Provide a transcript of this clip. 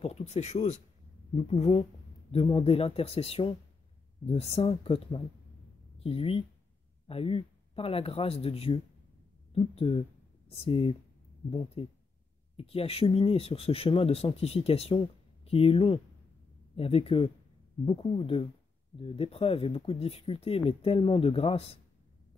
Pour toutes ces choses, nous pouvons demander l'intercession de Saint Kothman, qui lui a eu, par la grâce de Dieu, toutes ses bontés, et qui a cheminé sur ce chemin de sanctification qui est long, et avec beaucoup d'épreuves et beaucoup de difficultés, mais tellement de grâce.